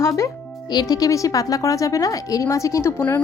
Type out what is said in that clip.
হবে। এর থেকে বেশি পাতলা করা যাবে না। এরই মাঝে কিন্তু 15।